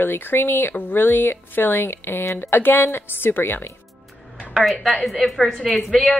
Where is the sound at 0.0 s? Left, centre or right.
Left.